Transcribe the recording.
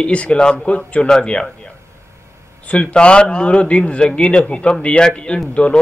इस कलाम को चुना गया। सुल्तान नूरुद्दीन ज़ंगी ने हुक्म दिया कि इन दोनों।